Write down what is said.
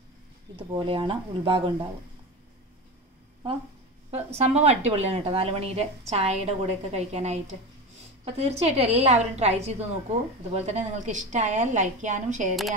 ഇതുപോലെയാണ് ഉൾഭാഗം ഉണ്ടാവുക. അപ്പോൾ സംഭവം അടിപൊളിയാണ് കേട്ടോ, 4 മണിയുടെ ചായയുടെ കൂടെയൊക്കെ കഴിക്കാനായിട്ട്. അപ്പോൾ തീർച്ചയായിട്ടും എല്ലാവരും ട്രൈ ചെയ്ത് നോക്കൂ. അതുപോലെ തന്നെ നിങ്ങൾക്ക് ഇഷ്ടമായാൽ ലൈക്ക് ചെയ്യാനും ഷെയർ ചെയ്യാനും.